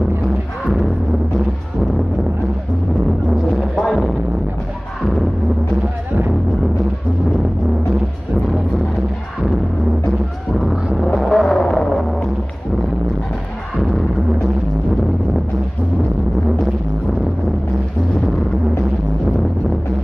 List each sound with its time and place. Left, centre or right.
3.7 s a sound: centre
11.1 s music: centre
11.6 s music: centre